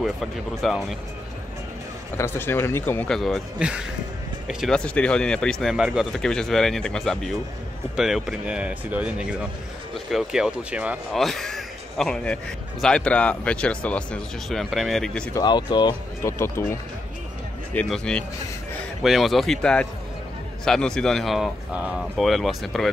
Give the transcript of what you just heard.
Je fakt, že brutálny. A teraz to ešte nemôžem nikomu ukazovať. Ešte 24 hodín je prísne embargo a toto kebyže zverejním, tak ma zabijú. Úplne úprimne si dojde niekto do Škodovky a otlčie ma, ale nie. Zajtra večer sa vlastne zúčastňujem premiéry, kde si to auto, toto tu, jedno z nich, budem môcť ochytať, sadnúť si do ňoho a povedať vlastne prvé.